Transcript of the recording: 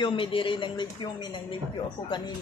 Mi diri nang limpyo mi, nang limpyo ako kanina.